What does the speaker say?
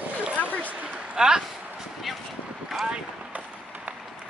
That works. Ah! Bye.